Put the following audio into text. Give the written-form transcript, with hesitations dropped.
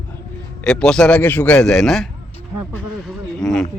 এ পচার আগে শুকায় যায় না? হ্যাঁ, হুম।